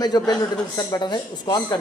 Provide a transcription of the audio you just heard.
में जो bell notification button है उसको ऑन कर।